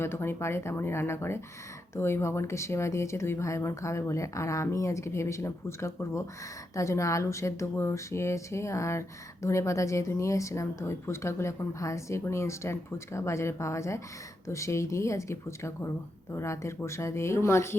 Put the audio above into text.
যতখানি পারে তেমনই রান্না করে। তো ওই ভগবানকে সেবা দিয়েছে দুই ভাই বোন খাবে বলে। আর আমি আজকে ভেবেছিলাম ফুচকা করব, তার জন্য আলু সেদ্ধ বসিয়েছি আর ধনে পাতা যেহেতু নিয়ে এসেছিলাম, তো ওই ফুচকাগুলো এখন ভাজছি। এগুলো ইনস্ট্যান্ট ফুচকা বাজারে পাওয়া যায়, তো সেই দিয়েই আজকে ফুচকা করব। তো রাতের প্রসাদ এই মাখিয়ে।